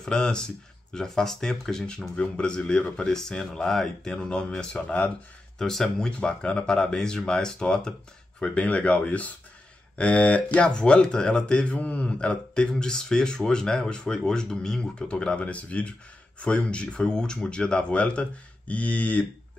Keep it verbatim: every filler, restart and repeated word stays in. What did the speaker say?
France. Já faz tempo que a gente não vê um brasileiro aparecendo lá e tendo o nome mencionado. Então isso é muito bacana, parabéns demais, Tota. Foi bem legal isso. É, e a Vuelta, ela teve um, ela teve um desfecho hoje, né? Hoje foi hoje domingo que eu tô gravando esse vídeo. Foi um dia, foi o último dia da Vuelta e